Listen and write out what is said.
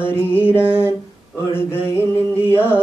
रैन, उड़ गई निंदिया।